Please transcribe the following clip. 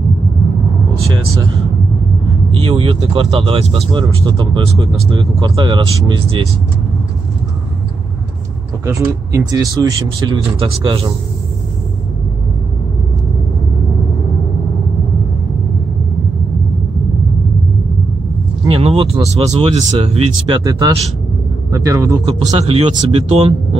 Получается, и уютный квартал. Давайте посмотрим, что там происходит у нас на уютном квартале, раз уж мы здесь. Покажу интересующимся людям, так скажем. Не, ну вот у нас возводится, видите, пятый этаж. На первых двух корпусах льется бетон.